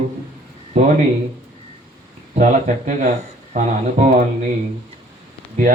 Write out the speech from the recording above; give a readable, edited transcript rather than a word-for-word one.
ధోని చాలా చక్కగా తన అనుభవాల్ని.